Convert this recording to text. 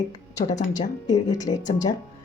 एक छोटा चमचा तीळ घेतले, 1 चमचा.